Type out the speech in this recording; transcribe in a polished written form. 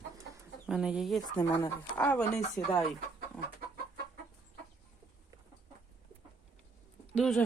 У мене яєць нема на них, а вони сідають. О. Дуже.